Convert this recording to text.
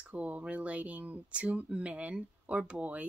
School relating to men or boys.